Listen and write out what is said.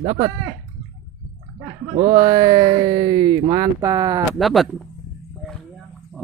Dapat. Woi, mantap. Dapat.